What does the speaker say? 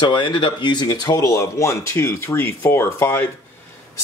So I ended up using a total of 1, 2, 3, 4, 5,